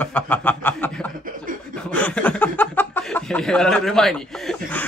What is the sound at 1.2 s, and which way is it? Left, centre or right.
Chuckle, right.